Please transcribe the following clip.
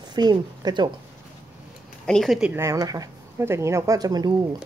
ฟิล์มกระจก อันนี้คือติดแล้วนะคะ นอกจากนี้เราก็จะมาดู